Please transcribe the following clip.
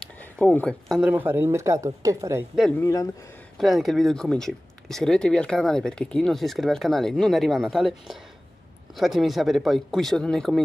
Comunque andremo a fare il mercato che farei del Milan. Prima che il video incominci, iscrivetevi al canale perché chi non si iscrive al canale non arriva a Natale. Fatemi sapere poi qui sotto nei commenti.